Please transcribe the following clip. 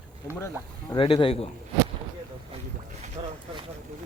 Ready থাইকো।